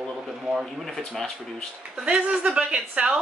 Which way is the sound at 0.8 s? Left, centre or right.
Centre.